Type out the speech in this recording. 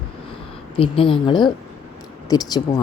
പിന്നെ ഞങ്ങൾ തിരിച്ചു പോകാൻ.